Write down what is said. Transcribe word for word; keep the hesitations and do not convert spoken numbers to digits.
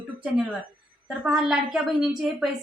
YouTube चॅनेलवर. तर पहा, लाडक्या बहिणींचे हे पैसे.